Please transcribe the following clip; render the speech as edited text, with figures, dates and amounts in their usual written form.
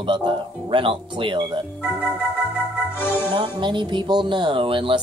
About the Renault Clio that not many people know unless